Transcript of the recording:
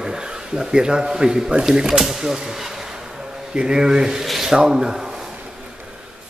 La pieza principal tiene 4 closets, tiene sauna.